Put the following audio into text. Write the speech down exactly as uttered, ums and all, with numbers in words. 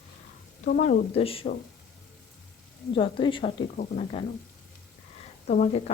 তোমার উদ্দেশ্য যতই সঠিক হোক না কেন, তোমাকে।